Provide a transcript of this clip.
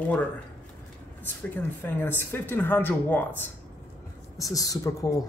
Water. This freaking thing, and it's 1500 watts. This is super cool.